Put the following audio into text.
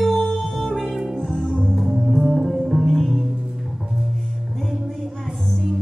Worry about me. Lately I seem.